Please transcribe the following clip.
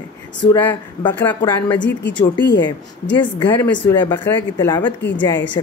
सूरह बक़रा कुरान मजीद की चोटी है। जिस घर में सूरह बक़रा की तिलावत की जाए,